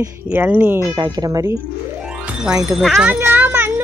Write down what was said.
இளநீ காய்க்கிற மாதிரி வாங்கிட்டு வந்து வச்சாங்க.